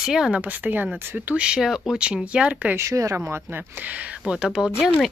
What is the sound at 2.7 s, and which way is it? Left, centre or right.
Speech, right.